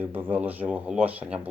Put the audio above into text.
Би виложив оголошення.